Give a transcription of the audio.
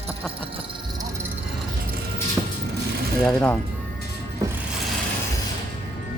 นี่ครับพี่น้อง